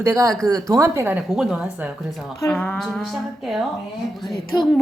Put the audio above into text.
내가 그 동안팩 안에 그걸 넣어놨어요. 그래서 지금 시작할게요. 네. 아니, 턱.